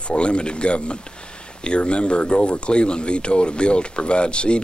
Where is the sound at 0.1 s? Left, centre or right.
Left.